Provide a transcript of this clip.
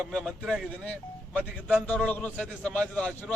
ಮಂತ್ರಿ ಆಗಿದ್ದೀನಿ. ಮತ್ತೆ ಇದ್ದಂಥವ್ರೊಳಗೂ ಸಹಿತ ಸಮಾಜದ ಆಶೀರ್ವಾದ.